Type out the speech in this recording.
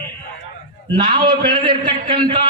ನಾವು ಬೆಳೆದಿರ್ತಕ್ಕಂಥ.